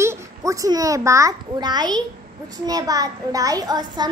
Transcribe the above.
कुछ ने बात उड़ाई, कुछ ने बात उड़ाई और।